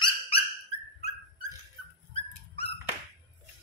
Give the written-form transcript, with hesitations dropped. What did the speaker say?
(no speech)